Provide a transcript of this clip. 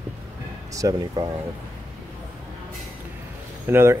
75. Another